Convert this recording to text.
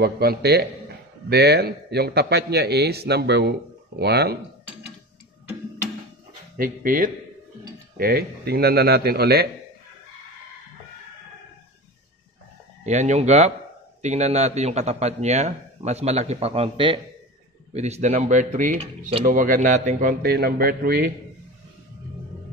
Huwag konti. Then, yung tapat niya is number 1. Higpit. Okay. Tingnan na natin uli. Yan yung gap. Tingnan natin yung katapat niya. Mas malaki pa konti. Which is the number 3. So, luwagan natin konti number 3.